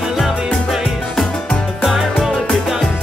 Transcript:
A love embrace. A firewall if you got.